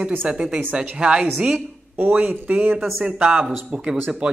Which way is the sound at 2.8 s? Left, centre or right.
Centre.